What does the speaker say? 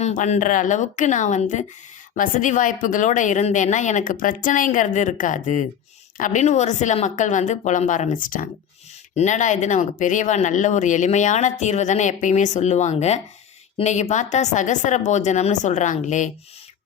பண்ணுற அளவுக்கு நான் வந்து வசதி வாய்ப்புகளோடு இருந்தேன்னா எனக்கு பிரச்சனைங்கிறது இருக்காது அப்படின்னு ஒரு சில மக்கள் வந்து புலம்ப ஆரம்பிச்சிட்டாங்க. என்னடா இது, நமக்கு பெரியவா நல்ல ஒரு எளிமையான தீர்வை தானே எப்பயுமே சொல்லுவாங்க, இன்றைக்கி பார்த்தா சகசர போஜனம்னு சொல்கிறாங்களே.